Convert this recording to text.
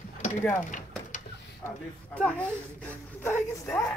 Here we go. What the heck is that?